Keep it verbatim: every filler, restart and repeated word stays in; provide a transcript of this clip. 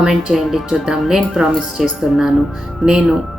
Comment చేయండి, చూద్దాం. నేను ప్రామిస్ చేస్తున్నాను, నేను.